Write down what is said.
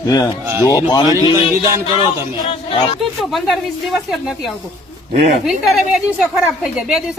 હે, જો પાણીથી નિદાન કરો તમે. આવતું જ તો 15-20 દિવસ જ નથી આવતું. હે. ફિલ્ટરે 2 દિવસે ખરાબ થઈ જાય, 2 દિવસે.